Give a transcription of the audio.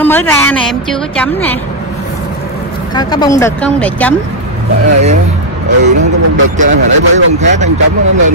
Nó mới ra nè, em chưa có chấm nè. Coi có bông đực không để chấm. Tại này ừ, nó không có bông đực cho nên phải lấy mấy bông khác anh chấm nó lên.